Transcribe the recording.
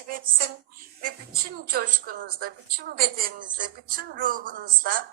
Etsin ve bütün coşkunuzla, bütün bedeninizle, bütün ruhunuzla.